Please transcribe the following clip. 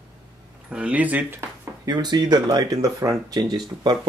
Release it. You will see the light in the front changes to purple.